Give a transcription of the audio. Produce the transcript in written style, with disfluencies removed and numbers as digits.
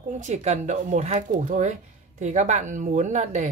Cũng chỉ cần độ 1-2 củ thôi ấy. Thì các bạn muốn để.